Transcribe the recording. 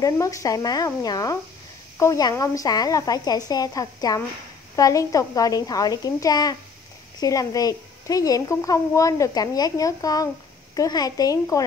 Đến mức sải má ông nhỏ. Cô dặn ông xã là phải chạy xe thật chậm và liên tục gọi điện thoại để kiểm tra. Khi làm việc, Thúy Diễm cũng không quên được cảm giác nhớ con. Cứ 2 tiếng cô.